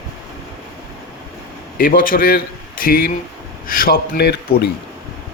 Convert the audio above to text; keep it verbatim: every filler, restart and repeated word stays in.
এবছরের থিম স্বপ্নের পরী।